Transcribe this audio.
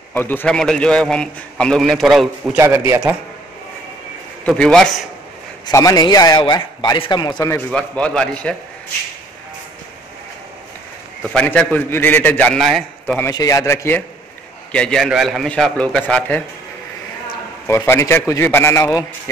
और दूसरा मॉडल जो है हम लोग ने थोड़ा ऊंचा कर दिया था। तो व्यूअर्स सामान यही आया हुआ है, बारिश का मौसम है व्यूअर्स, बहुत बारिश है। तो फर्नीचर कुछ भी रिलेटेड जानना है तो हमेशा याद रखिए कि KJN royal हमेशा आप लोगों का साथ है। और फर्नीचर कुछ भी बनाना हो।